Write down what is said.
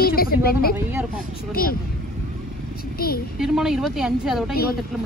நிறைய இருக்கும். திருமணம் 25, அதை விட 28.